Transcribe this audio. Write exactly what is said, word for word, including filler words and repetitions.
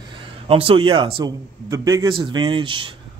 Um, so yeah, so the biggest advantage